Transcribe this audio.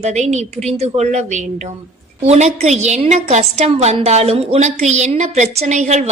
என்பதை நீ புரிந்து கொள்ள வேண்டும். உனக்கு என்ன கஷ்டம் வந்தாலும், உனக்கு என்ன பிரச்சனைகள்.